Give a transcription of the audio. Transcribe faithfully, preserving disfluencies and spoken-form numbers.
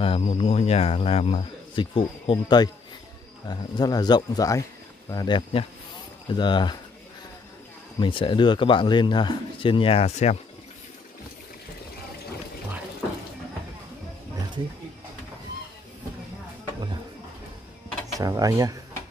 Là một ngôi nhà làm dịch vụ homestay à, rất là rộng rãi và đẹp nhé. Bây giờ mình sẽ đưa các bạn lên trên nhà xem. Đẹp thế. Chào anh nhé.